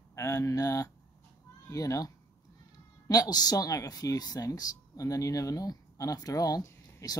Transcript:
And, you know, let us sort out a few things, and then you never know. And after all, it's